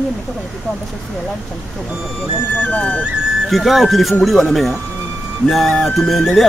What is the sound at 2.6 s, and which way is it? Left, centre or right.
Speech, left.